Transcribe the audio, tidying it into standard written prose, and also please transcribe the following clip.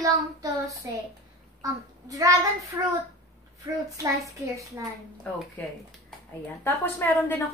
Lang to say, dragon fruit, fruit slice clear slime. Okay. Ayan. Tapos meron din ako